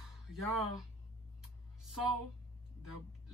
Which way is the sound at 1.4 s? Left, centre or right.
Centre.